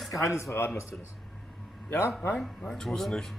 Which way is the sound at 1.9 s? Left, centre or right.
Left.